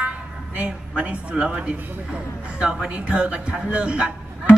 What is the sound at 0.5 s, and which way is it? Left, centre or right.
A woman's voice, right.